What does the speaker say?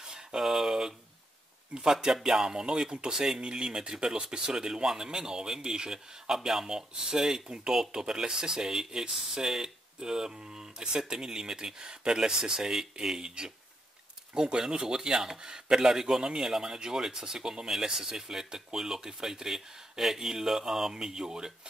Infatti abbiamo 9.6 mm per lo spessore del One M9, invece abbiamo 6.8 per l'S6 e 7 mm per l'S6 Edge. Comunque nell'uso quotidiano, per l'ergonomia e la maneggevolezza, secondo me l'S6 Flat è quello che fra i tre è il migliore.